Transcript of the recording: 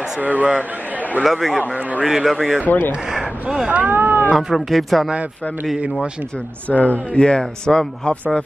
So we're loving it, man. We're really loving it. California. I'm from Cape Town. I have family in Washington. So yeah, so I'm half South.